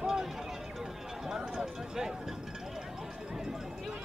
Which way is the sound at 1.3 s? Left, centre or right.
Centre.